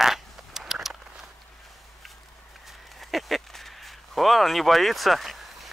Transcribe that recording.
Вон он не боится.